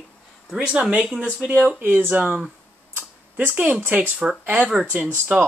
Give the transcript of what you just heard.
The reason I'm making this video is this game takes forever to install.